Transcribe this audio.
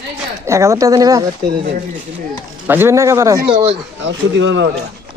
1000 টাকা নিবে ভাই, দিবেন না 1000? ছুটি।